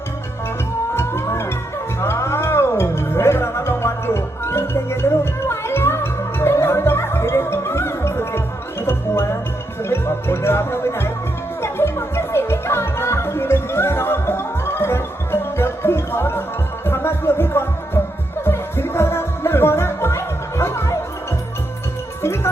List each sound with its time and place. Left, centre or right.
0.9 s music: left
9.9 s music: left